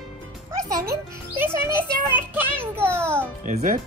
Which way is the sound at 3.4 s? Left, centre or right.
Right.